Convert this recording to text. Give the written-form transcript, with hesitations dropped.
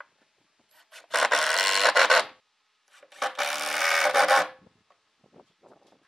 (no speech)